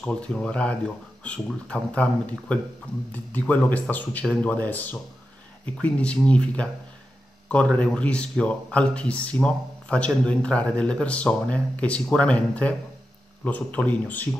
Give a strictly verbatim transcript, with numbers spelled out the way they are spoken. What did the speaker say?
Ascoltino la radio sul tam tam di, quel, di, di quello che sta succedendo adesso, e quindi significa correre un rischio altissimo facendo entrare delle persone che sicuramente, lo sottolineo, sicuramente